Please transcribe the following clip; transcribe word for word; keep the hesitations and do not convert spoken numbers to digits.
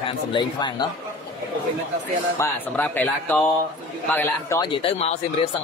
ខានសំឡេងខ្លាំងណោះ។ បាទ សម្រាប់កីឡាករ បាទ កីឡាករនិយាយទៅមកសៀមរាបសឹង។